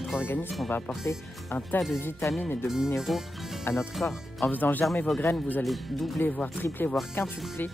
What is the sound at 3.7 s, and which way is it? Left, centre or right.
Speech, left.